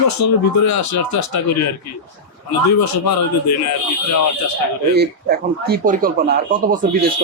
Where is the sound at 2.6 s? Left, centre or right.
Left.